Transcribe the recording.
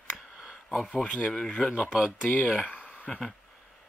Unfortunately, it was written up a deer.